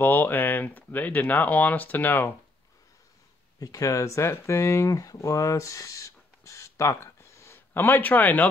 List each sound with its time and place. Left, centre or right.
0.0 s speech: left
3.5 s speech: left